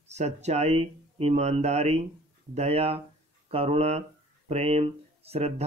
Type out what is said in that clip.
सच्चाई, ईमानदारी, दया, करुणा, प्रेम, श्रद्धा।